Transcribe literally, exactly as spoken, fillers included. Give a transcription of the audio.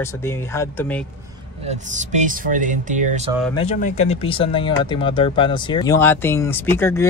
So they had to make space for the interior. So medyo may kanipisan lang yung ating mga door panels here. Yung ating speaker grill.